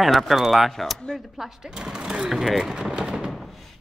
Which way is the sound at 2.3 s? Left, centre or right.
Centre.